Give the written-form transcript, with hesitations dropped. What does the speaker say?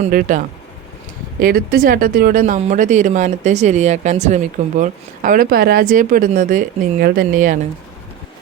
ഉണ്ട് കേട്ടോ. എടുത്തുചാട്ടത്തിലൂടെ നമ്മുടെ തീരുമാനത്തെ ശരിയാക്കാൻ ശ്രമിക്കുമ്പോൾ അവിടെ പരാജയപ്പെടുന്നത് നിങ്ങൾ തന്നെയാണ്.